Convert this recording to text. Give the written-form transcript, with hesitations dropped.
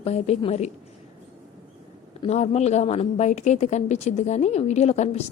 Piping మరి నార్మల్గా మనం బయటకైతే కనిపించిద్ది కానీ వీడియోలో కనిపిస్తుంది.